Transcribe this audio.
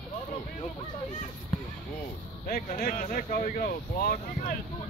Neka, neka, neka, ovo igrao, polako.